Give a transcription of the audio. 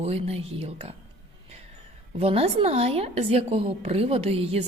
Хвойна гілка. Вона знає, з якого приводу її.